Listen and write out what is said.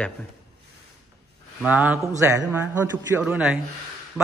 Đẹp này. Mà cũng rẻ thôi mà, hơn chục triệu đôi này.